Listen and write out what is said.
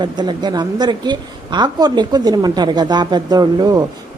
పెద్దలకు కానీ అందరికీ ఆకుకూరలు ఎక్కువ తినమంటారు కదా పెద్దోళ్ళు.